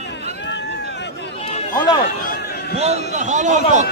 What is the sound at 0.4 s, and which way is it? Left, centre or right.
Run, left.